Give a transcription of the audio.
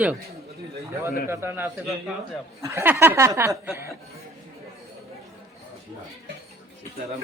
Sitaram.